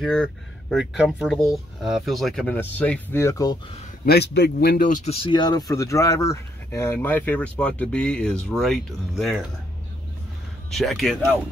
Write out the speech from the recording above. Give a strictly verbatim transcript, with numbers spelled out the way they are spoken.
Here, very comfortable. Uh, feels like I'm in a safe vehicle. Nice big windows to see out of for the driver. And my favorite spot to be is right there. Check it out.